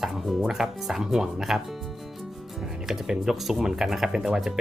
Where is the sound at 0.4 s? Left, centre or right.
Centre.